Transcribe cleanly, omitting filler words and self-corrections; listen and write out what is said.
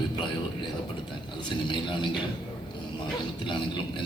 അഭിപ്രായമോ രേഖപ്പെടുത്താൻ, അത് സിനിമയിലാണെങ്കിലും മാധ്യമത്തിലാണെങ്കിലും.